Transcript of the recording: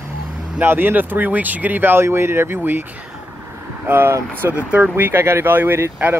Now, the end of 3 weeks, you get evaluated every week. So the third week I got evaluated. Out of